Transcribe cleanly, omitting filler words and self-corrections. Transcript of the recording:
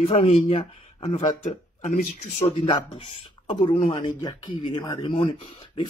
Famiglia hanno messo più soldi in da busta. Oppure uno va negli archivi dei matrimoni, dei